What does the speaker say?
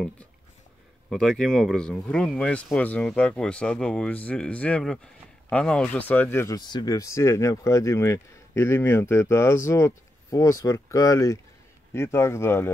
Вот таким образом. Грунт мы используем вот такую садовую землю. Она уже содержит в себе все необходимые элементы. Это азот, фосфор, калий и так далее.